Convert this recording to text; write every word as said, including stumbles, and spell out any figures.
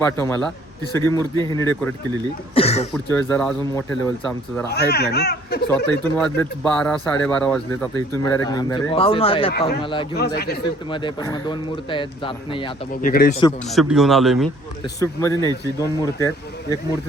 पाठव मला. ती सगळी मूर्ती ह्यांनी डेकोरेट केलेली. सो पुढच्या वेळेस जरा अजून मोठ्या लेवलचं आमचं जरा आहे प्लॅनिंग. सो आता इथून वाजलेत बारा, साडेबारा वाजलेत. आता इथून मी डायरेक्ट निघणार आहे. पाऊण वाजलाय, पाऊण. मला घेऊन जायचं स्विफ्ट मध्ये, पण मग दोन मूर्त आहेत, जात नाही आता बघू. इकडे स्विफ्ट स्विफ्ट घेऊन आलोय मी. त्या स्विफ्ट मध्ये न्यायची. दोन मूर्ती आहेत, एक मूर्ती.